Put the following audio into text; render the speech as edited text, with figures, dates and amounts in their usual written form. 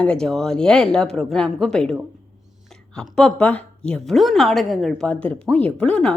நாங்கள் ஜாலியாக எல்லா ப்ரோக்ராமுக்கும் போயிடுவோம். அப்பப்பா எவ்வளோ நாடகங்கள் பார்த்துருப்போம், எவ்வளோ.